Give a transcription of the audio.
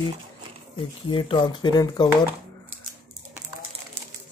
एक ये transparent cover.